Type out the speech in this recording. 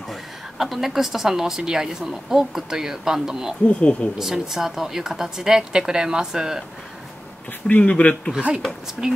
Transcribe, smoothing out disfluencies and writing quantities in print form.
あとネクストさんのお知り合いで、そのオークというバンドも一緒にツアーという形で来てくれます。スプリングブレッドフェスティバル。はい、スプリン